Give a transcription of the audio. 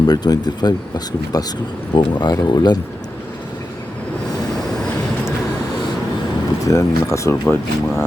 November 25, Paskong Pasko, buong araw ulan. Buti yan, nakasurvive yung mga